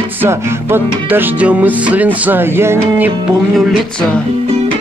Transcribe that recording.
Под дождем из свинца я не помню лица.